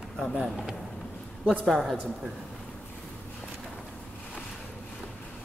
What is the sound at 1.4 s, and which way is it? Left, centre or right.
Speech, right.